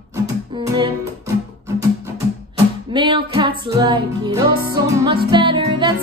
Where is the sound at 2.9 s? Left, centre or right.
Centre.